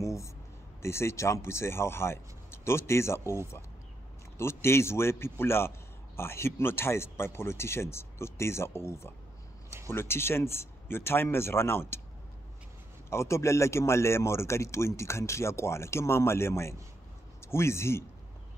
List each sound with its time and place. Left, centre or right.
0.0 s a sound: left
0.8 s speech: left
4.4 s speech: left
13.1 s a man's voice: left